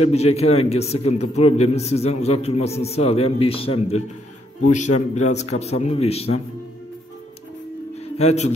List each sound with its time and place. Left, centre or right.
0.0 s a man's voice: left
8.2 s a man's voice: left